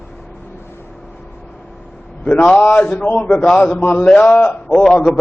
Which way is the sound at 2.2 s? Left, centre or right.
Left.